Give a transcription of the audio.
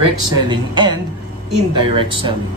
Direct selling and indirect selling.